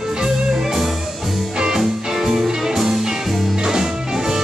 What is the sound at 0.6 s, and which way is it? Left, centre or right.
Music, centre.